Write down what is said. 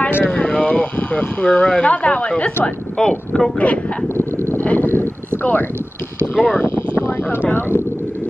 There we go. That's we're riding. Not that one. This one. Oh, Coco. Score. Score. Score, Coco.